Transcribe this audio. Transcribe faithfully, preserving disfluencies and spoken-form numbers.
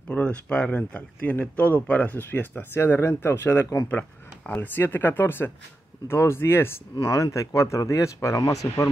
Brother Spa Rental tiene todo para sus fiestas, sea de renta o sea de compra. Al siete catorce, dos diez, noventa y cuatro diez para más información.